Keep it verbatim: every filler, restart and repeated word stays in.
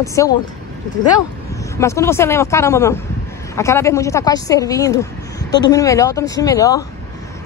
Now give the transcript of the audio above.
Aconteceu ontem, entendeu? Mas quando você lembra, caramba, meu, aquela bermudinha tá quase servindo, tô dormindo melhor, tô me sentindo melhor.